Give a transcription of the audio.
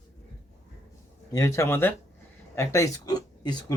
এই হচ্ছে আমাদের একটা স্কুল।